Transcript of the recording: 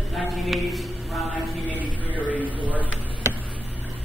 1980s, around 1983 or 84.